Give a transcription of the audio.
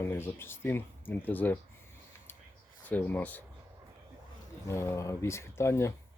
Запчастин МТЗ. Це у нас вісь хитання.